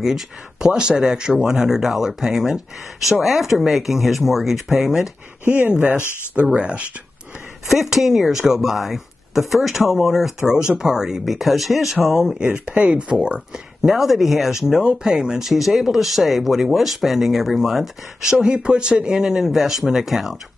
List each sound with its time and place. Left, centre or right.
0.6 s speech: centre
5.4 s speech: right
6.5 s speech: right
7.6 s speech: centre